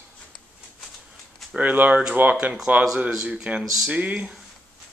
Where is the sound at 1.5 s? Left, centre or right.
Right.